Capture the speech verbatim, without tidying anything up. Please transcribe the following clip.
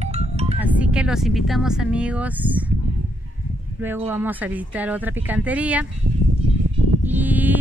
Así que los invitamos, amigos. Luego vamos a visitar otra picantería. Y